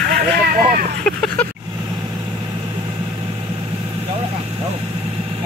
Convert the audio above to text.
Jauh lah, Kang. Jauh.